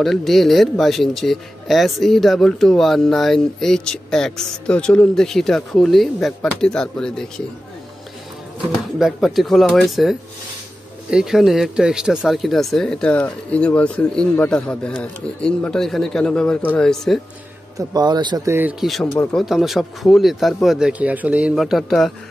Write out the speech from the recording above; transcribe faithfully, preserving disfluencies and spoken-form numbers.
Model ডেলের বাইশ ইঞ্চি S E double two one nine H X. তো চলুন দেখি, এটা খুলি ব্যাকপার্টটি, তারপরে দেখি। তো ব্যাকপার্টটি খোলা হয়েছে। এইখানে একটা এক্সট্রা সার্কিট আছে, এটা ইউনিভার্সাল ইনভার্টার হবে। হ্যাঁ, ইনভার্টার এখানে কেন ব্যবহার করা হয়েছে, তা পাওয়ারের সাথে এর কী সম্পর্ক, তো আমরা সব খুলি তারপরে দেখি আসলে ইনভার্টারটা।